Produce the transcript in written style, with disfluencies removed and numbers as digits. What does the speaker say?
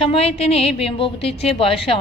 সময়ে তিনি বিম্ববতীর চেয়ে বয়সে